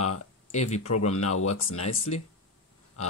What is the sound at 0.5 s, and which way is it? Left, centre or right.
Speech, centre.